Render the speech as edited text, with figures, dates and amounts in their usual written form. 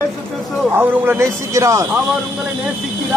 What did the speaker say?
இயேசு கிறிஸ்து. அவர் உங்களை நேசிக்கிறார். அவர் உங்களை நேசிக்கிறார்.